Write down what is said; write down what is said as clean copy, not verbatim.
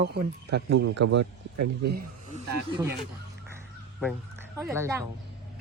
คน ผักบุ้งกระเบิดอันนี้ดิ ตาขึ้นยัง มึง เขาอยากจ้าง ไล่เขา